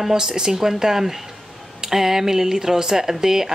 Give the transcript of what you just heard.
50 mililitros de